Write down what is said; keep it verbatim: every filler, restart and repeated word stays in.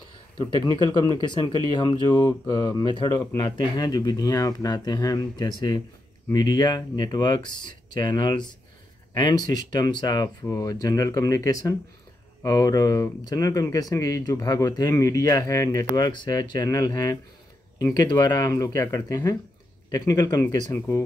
तो technical communication के लिए हम जो मेथड अपनाते हैं, जो विधियां अपनाते हैं, जैसे media, networks, channels and systems of general communication. और जनरल कम्युनिकेशन के जो भाग होते हैं, मीडिया है, नेटवर्क्स है, चैनल हैं, इनके द्वारा हम लोग क्या करते हैं, टेक्निकल कम्युनिकेशन को।